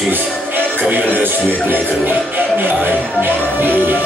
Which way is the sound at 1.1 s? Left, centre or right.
Right.